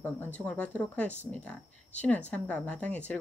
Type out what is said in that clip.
은총을 받도록 하였습니다. 신은 삼가 마당에.